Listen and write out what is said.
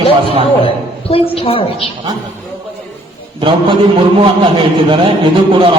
Pass ಮಾಡ್ತಾರೆ. Please charge. Draupadi Murmu ಅಂತ ಹೇಳ್ತಿದ್ದಾರೆ. ಇದು ಕೂಡ.